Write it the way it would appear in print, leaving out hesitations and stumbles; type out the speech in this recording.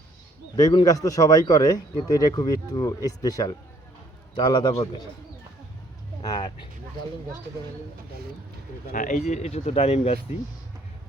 বেগুন গাছ তো সবাই করে, কিন্তু এটা খুবই একটু স্পেশাল, আলাদা পদের। আর হ্যাঁ, এই যে এটা তো ডালিম গাছই।